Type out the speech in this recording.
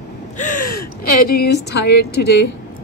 Eddie is tired today.